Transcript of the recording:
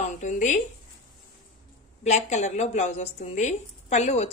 ఉంటుంది. బ్లాక్ కలర్లో బ్లౌజ్ వస్తుంది. పళ్ళు.